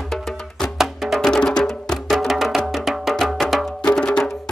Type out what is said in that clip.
(no speech)